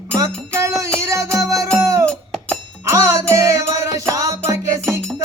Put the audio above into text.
ಮಕ್ಕಳು ಇರದವರು ಆ ದೇವರ ಶಾಪಕ್ಕೆ.